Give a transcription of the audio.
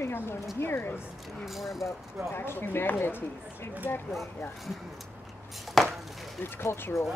Thing I'm learning here is more about actual humanities. Exactly. Yeah. It's cultural.